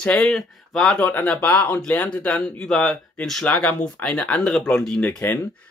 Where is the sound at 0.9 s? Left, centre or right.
Centre.